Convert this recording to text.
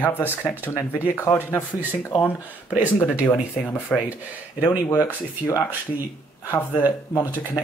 Have this connected to an NVIDIA card, you can have FreeSync on, but it isn't going to do anything, I'm afraid. It only works if you actually have the monitor connected.